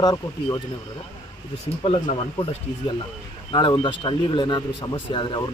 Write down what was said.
ಸಾವಿರಾರು ಕೋಟಿ ಯೋಜನೆ ಬರೋದು. ಇದು ಸಿಂಪಲ್ಲಾಗಿ ನಾವು ಅಂದ್ಕೊಂಡಷ್ಟು ಈಸಿ ಅಲ್ಲ. ನಾಳೆ ಒಂದಷ್ಟು ಹಳ್ಳಿಗಳೇನಾದರೂ ಸಮಸ್ಯೆ ಆದರೆ ಅವ್ರನ್ನ.